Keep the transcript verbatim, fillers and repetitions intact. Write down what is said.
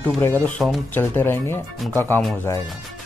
YouTube रहेगा तो song चलते रहेंगे, उनका काम हो जाएगा।